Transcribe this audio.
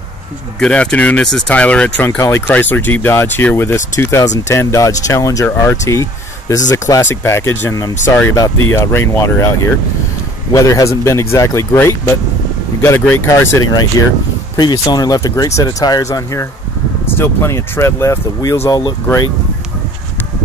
Good afternoon, this is Tyler at Troncalli Chrysler Jeep Dodge here with this 2010 Dodge Challenger RT. This is a classic package, and I'm sorry about the rainwater out here. Weather hasn't been exactly great, but you've got a great car sitting right here. Previous owner left a great set of tires on here. Still plenty of tread left. The wheels all look great.